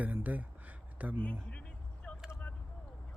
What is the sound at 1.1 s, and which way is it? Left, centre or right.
Speech, centre.